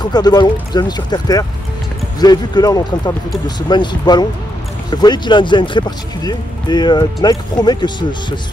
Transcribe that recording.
Croqueur de ballon, bienvenue sur Terre Terre. Vous avez vu que là on est en train de faire des photos de ce magnifique ballon. Vous voyez qu'il a un design très particulier et Nike promet que ce